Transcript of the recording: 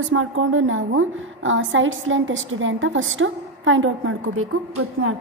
ಮಾಡಿಕೊಂಡು ನಾವು sides length ಎಷ್ಟಿದೆ ಅಂತ first find out ಮಾಡ್ಕೋಬೇಕು, ಗೊತ್ತು.